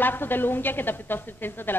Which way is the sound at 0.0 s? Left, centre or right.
Left.